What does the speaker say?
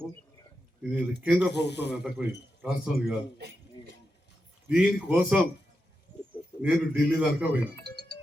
ఇది కేంద్ర ప్రభుత్వం దాంట్లో పోయింది, రాష్ట్రం కాదు. దీనికోసం నేను ఢిల్లీ దాకా పోయినా.